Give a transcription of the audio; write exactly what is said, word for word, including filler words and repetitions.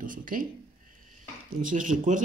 ¿Ok? Entonces recuerden.